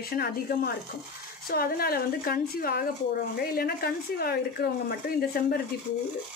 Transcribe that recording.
அதிகமாக இருக்கும். ஸோ அதனால் வந்து கன்சீவ் ஆக போகிறவங்க இல்லைன்னா கன்சீவ் இருக்கிறவங்க மட்டும் இந்த செம்பருத்தி பூ.